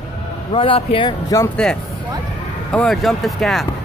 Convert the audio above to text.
Run up here, jump this. What? I want to jump this gap.